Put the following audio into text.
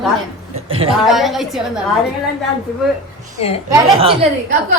കഴിച്ചോളാം. കാര്യങ്ങളെന്താ? വരച്ചില്ലത് കാക്കു.